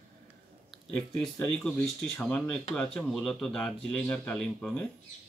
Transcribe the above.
31 তারিখও বৃষ্টি সামান্য একটু আছে, মূলত দার্জিলিং আর কালিম্পংয়ে।